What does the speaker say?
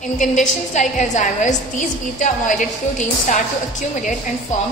In conditions like Alzheimer's, these beta amyloid proteins start to accumulate and form